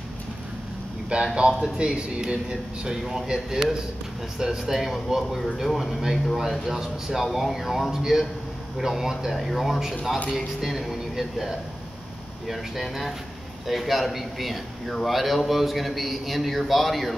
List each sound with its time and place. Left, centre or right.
1.0 s a man's voice: centre
3.0 s a man's voice: centre